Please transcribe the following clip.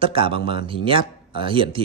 Tất cả bằng màn hình LED hiển thị.